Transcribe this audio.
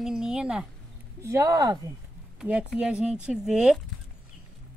Menina jovem. E aqui a gente vê.